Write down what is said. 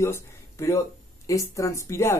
Pero es transpirable.